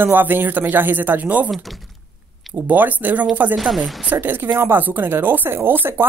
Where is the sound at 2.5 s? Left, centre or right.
Right.